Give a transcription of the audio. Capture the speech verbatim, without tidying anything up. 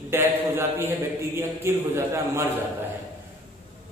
Death हो जाती है, बैक्टीरिया किल हो जाता है, मर जाता है।